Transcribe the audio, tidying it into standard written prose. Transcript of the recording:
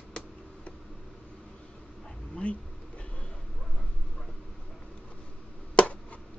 I might.